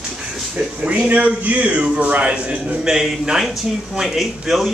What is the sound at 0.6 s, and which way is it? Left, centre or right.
A man's voice, right.